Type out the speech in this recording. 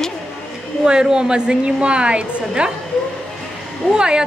Ой, Рома занимается, да? Ой, а